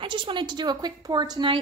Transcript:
I just wanted to do a quick pour tonight.